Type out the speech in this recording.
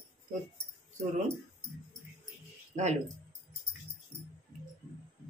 तो चुरून घालू.